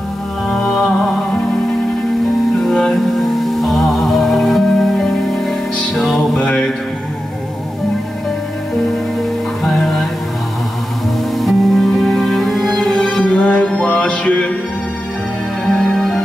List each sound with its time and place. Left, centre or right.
0.5 s music: centre
2.6 s music: centre
6.3 s a sound: centre
9.6 s music: centre
11.3 s music: centre
15.6 s music: centre